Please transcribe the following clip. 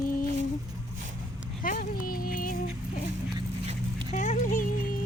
Honey. Honey.